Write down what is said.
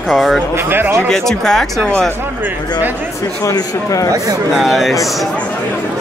Card. Did you get two packs or what? I got two Punisher packs. Nice.